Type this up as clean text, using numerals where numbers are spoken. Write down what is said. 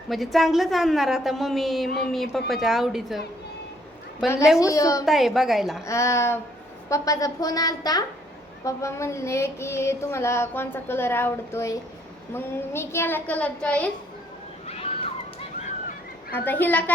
म्हणजे चांगलंच आणणार आता मम्मी मम्मी पप्पाच्या आवडीचं. पण लय उत्सुकता आहे बघायला. पप्पाचा फोन आलता, पप्पा म्हणले की तुम्हाला कोणता कलर आवडतोय, मग मी केला कलर चॉईस. आता हिला काय.